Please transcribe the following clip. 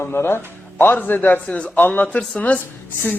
Arz edersiniz, anlatırsınız. Siz